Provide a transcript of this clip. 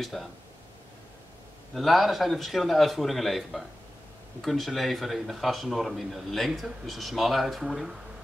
Staan. De laden zijn in verschillende uitvoeringen leverbaar. We kunnen ze leveren in de gasnorm in de lengte, dus de smalle uitvoering.